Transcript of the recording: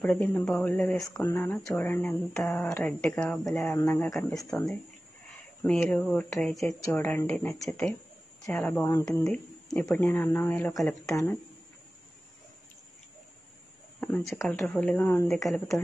ఇప్పుడు దీన్ని బౌల్లో వేసుకున్నాను. చూడండి ఎంత రెడ్గా భలే అందంగా కనిపిస్తుంది. మీరు ట్రై చేసి చూడండి, నచ్చితే చాలా బాగుంటుంది. ఇప్పుడు నేను అన్నంలో కలుపుతాను. మంచి కలర్ఫుల్గా ఉంది కలుపుతుంటే.